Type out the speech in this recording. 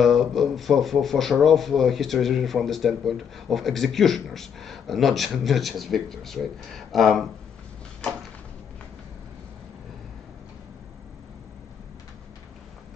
For Sharov, history is written from the standpoint of executioners, not just victors, right?